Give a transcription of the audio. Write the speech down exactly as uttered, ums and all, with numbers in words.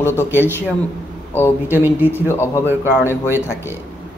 মূলত ক্যালসিয়াম ও vitamin D থ্রির অভাবের কারণে হয়ে থাকে।